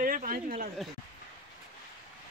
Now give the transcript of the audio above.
পানিতে ফেলা।